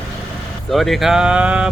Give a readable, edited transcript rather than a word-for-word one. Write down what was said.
สวัสดีครับ